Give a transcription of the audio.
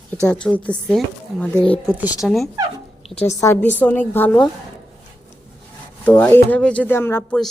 এটা চলতেছে আমাদের এই প্রতিষ্ঠানে। এটা সার্ভিস অনেক ভালো। তো এইভাবে যদি আমরা পরিষ্কার।